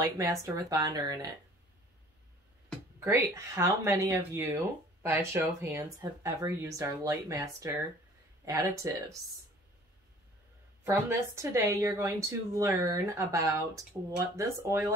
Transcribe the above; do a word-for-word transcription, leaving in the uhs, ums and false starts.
Lightmaster with Bonder in it? Great. How many of you, by a show of hands, have ever used our Lightmaster additives? From this today, you're going to learn about what this oil